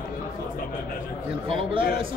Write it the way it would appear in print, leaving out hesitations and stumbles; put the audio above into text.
You gonna call over that, I see?